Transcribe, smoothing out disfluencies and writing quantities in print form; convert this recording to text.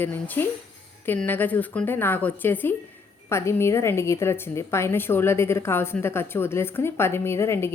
నుంచి తిన్నగా చూసుకుంటే నాకు వచ్చేసి 10 మీద 2 గీతలు వచ్చింది. పైన షోల్డర్ దగ్గర కావాల్సినంత ఖర్చు వదిలేసుకుని 10 మీద 2.